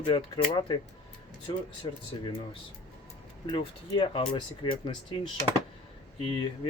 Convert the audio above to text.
Відкривати цю серцевину. Ось. Люфт є, але секретність інша. І